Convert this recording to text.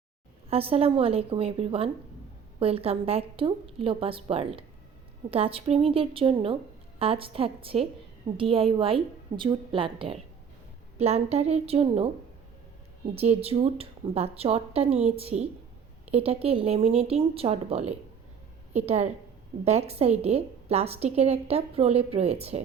আসসালামু আলাইকুম everyone, welcome back to Lopa's World. গাছপ্রেমীদের জন্য আজ থাকছে DIY jute planter. প্লান্টারের জন্য যে জুট বা চটটা নিয়েছি এটাকে লেমিনেটিং চট বলে। এটার ব্যাক সাইডে প্লাস্টিকের একটা প্রলেপ রয়েছে।